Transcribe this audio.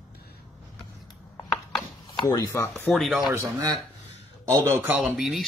$40 on that. Aldo Colombini,